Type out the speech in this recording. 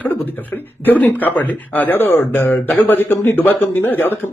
ಬುದ್ಧಿ ಕಲ್ಸ್ಕೊಳ್ಳಿ. ದೇವ್ರು ನಿಮ್ಗೆ ಕಾಪಾಡಲಿ. ಅದ್ಯಾವುದೋ ಡಗಲ್ಬಾಜಿ ಕಂಪ್ನಿ, ಡುಬಾ ಕಂಪ್ನಿನ, ಯಾವ್ದೋ.